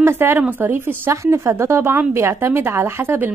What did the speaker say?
اما سعر مصاريف الشحن فده طبعا بيعتمد على حسب.